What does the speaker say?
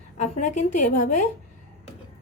আপনারা কিন্তু এভাবে।